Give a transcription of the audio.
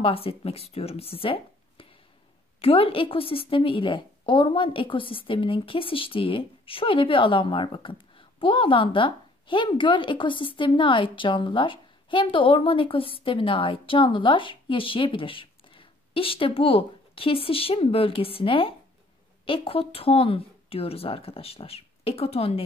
Bahsetmek istiyorum size. Göl ekosistemi ile orman ekosisteminin kesiştiği şöyle bir alan var bakın. Bu alanda hem göl ekosistemine ait canlılar hem de orman ekosistemine ait canlılar yaşayabilir. İşte bu kesişim bölgesine ekoton diyoruz arkadaşlar. Ekoton.